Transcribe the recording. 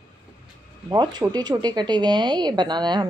बहुत छोटे छोटे कटे हुए हैं ये बनाना हम।